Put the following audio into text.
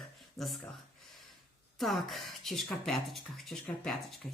Носках. Так, чи шкарпеточках, чи шкарпеточках.